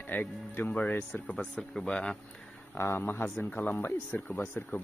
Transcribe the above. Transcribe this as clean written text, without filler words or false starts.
एकदमबारे सोरखौबा सोरखौबा माहाजोन खालामबाय, सोरखौबा सोरखौबा।